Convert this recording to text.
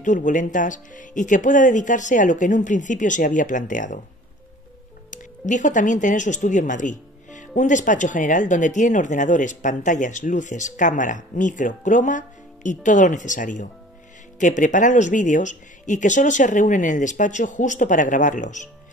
Turbulentas y que pueda dedicarse a lo que en un principio se había planteado. Dijo también tener su estudio en Madrid, un despacho general donde tienen ordenadores, pantallas, luces, cámara, micro, croma y todo lo necesario, que preparan los vídeos y que solo se reúnen en el despacho justo para grabarlos.